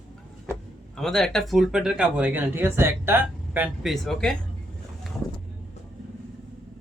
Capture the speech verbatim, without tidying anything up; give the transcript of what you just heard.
আমাদের একটা ফুল প্যান্টের কাপড় এখানে, ঠিক আছে, একটা প্যান্ট পিস, ওকে।